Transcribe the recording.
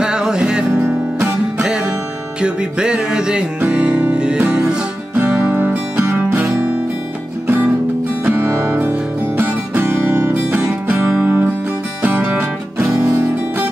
Heaven, heaven could be better than this.